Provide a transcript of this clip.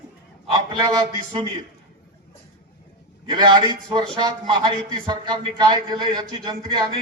आपल्याला दिसून येईल. गेल्या 2.5 वर्षात महायुती सरकारने काय केलं याची जंत्री अनेक.